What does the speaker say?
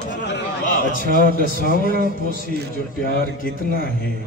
اچھا ݙساوݨا پوسی جو پیار کتنا ہے۔